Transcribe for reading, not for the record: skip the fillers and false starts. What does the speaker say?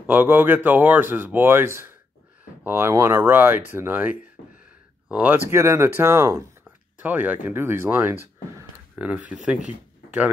Well, go get the horses, boys. Well, I want to ride tonight. Well, let's get into town. I tell you, I can do these lines. And if you think you got